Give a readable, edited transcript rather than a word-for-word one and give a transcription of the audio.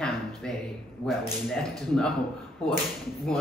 Very well with that to know what.